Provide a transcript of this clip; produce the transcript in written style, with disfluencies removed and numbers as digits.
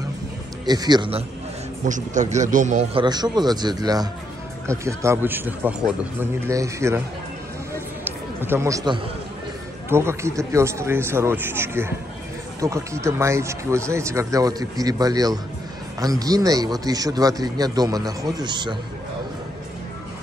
Эфирно. Может быть, так для дома он хорошо был одет, для каких-то обычных походов, но не для эфира. Потому что то какие-то пестрые сорочечки, то какие-то маечки. Вот знаете, когда вот ты переболел ангиной, вот ты еще 2-3 дня дома находишься.